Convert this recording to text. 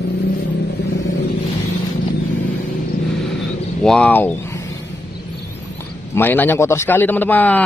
Wow, mainannya kotor sekali teman-teman.